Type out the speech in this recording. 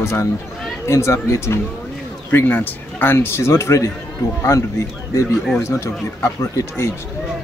And ends up getting pregnant, and she's not ready to handle the baby or is not of the appropriate age.